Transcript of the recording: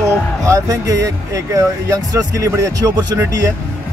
I think ये एक youngsters के लिए बड़ी अच्छी अपॉर्चुनिटी है।